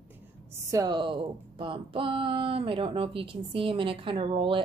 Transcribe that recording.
So, bum bum, I don't know if you can see. I'm going to kind of roll it.